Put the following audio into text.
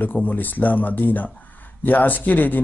লাকুমুল ইসলাম দীনা, যে আজকের এই দিন।